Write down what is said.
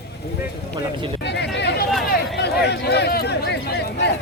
Malaki sila.